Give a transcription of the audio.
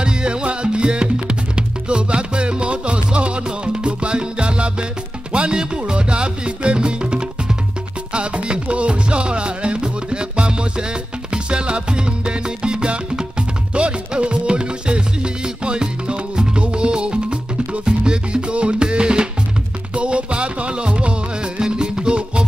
Rí ẹ̀wọ̀n àgìyẹ tó bá gbé mọ́tò sọ́nà tó bá ń já lábẹ́ wá ní bùrọ̀dá fi gbé mi. Àfi kó ṣọ́ra rẹ̀ kó tẹ pamọ́ṣẹ́, iṣẹ́ la fi ń dẹni gíga. Torí pé owó olùṣe sí ikán ìnáwó tówó ló fi débi tó dé. Bówó bá tán lọ́wọ́ ẹni tó kọ́.